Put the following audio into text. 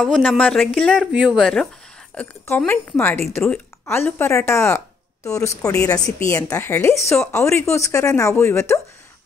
ನಾವು ನಮ್ಮ regular viewer comment ಮಾಡಿದರು, ಆಲೂ ಪರಾಟ ತೋರಿಸ್ಕೊಡಿ ರೆಸಿಪಿ ಅಂತ ಹೇಳಿ. ಸೊ ಅವರಿಗೋಸ್ಕರ ನಾವು ಇವತ್ತು